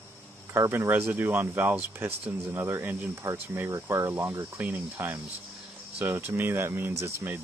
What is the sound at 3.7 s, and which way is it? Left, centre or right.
Speech, right.